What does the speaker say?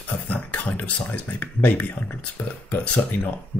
of that kind of size, maybe hundreds, but certainly not.